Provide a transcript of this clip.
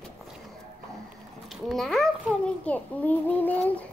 Now can we get moving in?